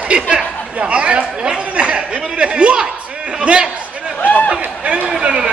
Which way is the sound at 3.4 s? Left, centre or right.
Right.